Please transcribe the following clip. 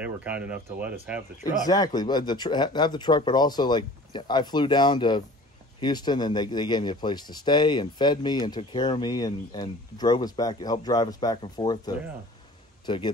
They were kind enough to let us have the truck. Exactly. But have the truck, but also, like, I flew down to Houston and they gave me a place to stay and fed me and took care of me and drove us back, helped drive us back and forth to get.